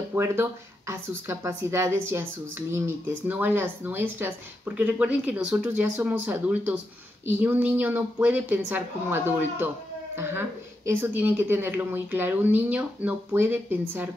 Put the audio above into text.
Acuerdo a sus capacidades y a sus límites, no a las nuestras, porque recuerden que nosotros ya somos adultos y un niño no puede pensar como adulto. Ajá, eso tienen que tenerlo muy claro. Un niño no puede pensar.